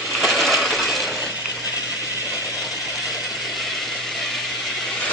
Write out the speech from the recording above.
(no speech)